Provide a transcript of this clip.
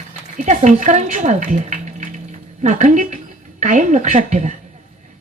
ही त्या संस्कारांची पावती आहे. अखंडित कायम लक्षात ठेवा.